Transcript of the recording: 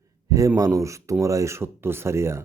হে মানুষ, তোমরা এই সত্য ছাড়িয়া।